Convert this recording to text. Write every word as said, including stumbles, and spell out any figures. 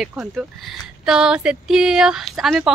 ଦେଖନ୍ତୁ। ତ ସେଠି ଆମେ।